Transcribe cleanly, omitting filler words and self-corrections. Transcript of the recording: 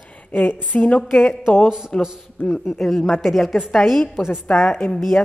Sino que el material que está ahí pues está en vías.